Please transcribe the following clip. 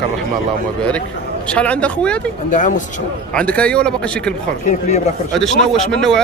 الرحمن اللهم بارك. شحال عندها خويا هادي؟ عندها عام و6 شهور. عندك هي ولا باقي شي كلب آخر؟ كاين كليه برا آخر. هذا شنو واش من نوع؟